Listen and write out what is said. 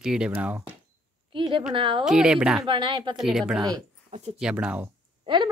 कीड़े बनाओ। कीड़े बनाओ, कीड़े बना। जितने बनाए पतले कीड़े बना। पतले। अच्छा। या बनाओ।